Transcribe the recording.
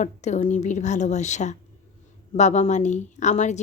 সত্ত্বেও নিবিড় ভালোবাসা। বাবা মানে আমার।